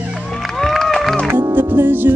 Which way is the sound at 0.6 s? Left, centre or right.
Centre.